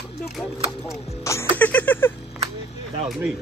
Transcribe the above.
That was me.